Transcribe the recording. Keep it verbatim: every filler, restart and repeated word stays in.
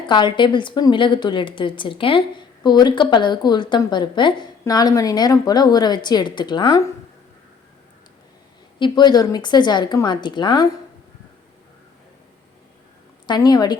கால் table spoon மிளகுத்தூள் எடுத்து வச்சுருக்கேன். இப்போ ஒரு கப் அளவுக்கு உளுத்தம் பருப்பை நாலு மணி நேரம் போல் ஊற வச்சு எடுத்துக்கலாம். இப்போ இது ஒரு மிக்சர் ஜாருக்கு மாற்றிக்கலாம். தண்ணியை வடி.